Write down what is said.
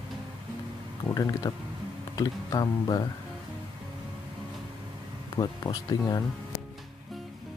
Kemudian kita klik tambah, buat postingan.